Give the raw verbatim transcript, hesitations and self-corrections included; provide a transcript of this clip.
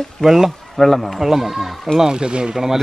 വെള്ളം വെള്ളം വേണം. വെള്ളം വേണം. വെള്ളം ആവശ്യത്തിന് കൊടുക്കണം.